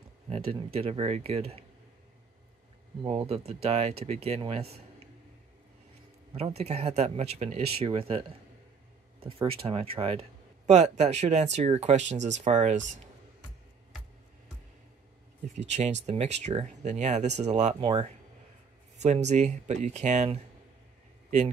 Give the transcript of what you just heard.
And I didn't get a very good mold of the die to begin with. I don't think I had that much of an issue with it the first time I tried. But that should answer your questions as far as if you change the mixture, then yeah, this is a lot more flimsy, but you can